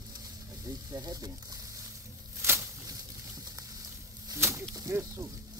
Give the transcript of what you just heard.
Às vezes se arrebenta. Nunca esqueço.